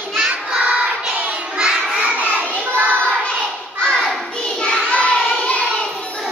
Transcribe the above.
ಕೋಟೆ.